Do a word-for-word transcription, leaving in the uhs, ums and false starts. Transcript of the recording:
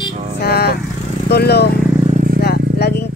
Sa tulong, sa laging.